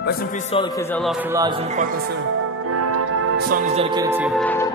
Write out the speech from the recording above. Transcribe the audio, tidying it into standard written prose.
Rest in peace to all the kids that lost their lives in the Parkland shooting. This song is dedicated to you.